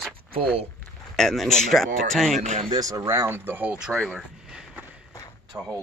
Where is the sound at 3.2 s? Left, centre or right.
Right.